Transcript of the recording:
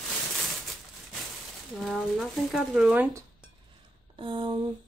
Well, nothing got ruined.